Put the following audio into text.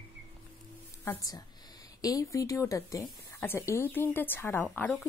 আচ্ছা, এই ভিডিওটাতে, আচ্ছা, এই তিনটে ছাড়াও আরও।